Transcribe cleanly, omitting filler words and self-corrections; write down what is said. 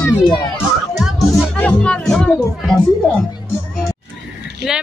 Masita.